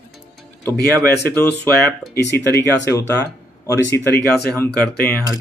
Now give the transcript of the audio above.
तो भैया वैसे तो स्वैप इसी तरीका से होता है और इसी तरीका से हम करते हैं हर।